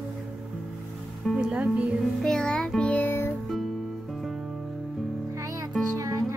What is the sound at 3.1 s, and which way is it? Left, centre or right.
Music, left.